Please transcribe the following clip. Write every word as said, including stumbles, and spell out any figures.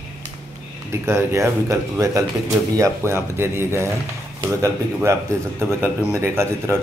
दिखाया गया है। विकल्प वैकल्पिक में भी आपको यहाँ पे दे दिए गए हैं, तो वैकल्पिक भी आप दे सकते हो। वैकल्पिक में रेखा चित्र और।